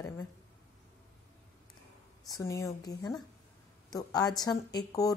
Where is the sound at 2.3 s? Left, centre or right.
Centre.